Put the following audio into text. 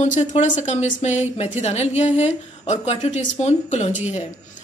से थोड़ा सा कम इसमें मेथी दाना लिया है और 1/4 टीस्पून कलौंजी है।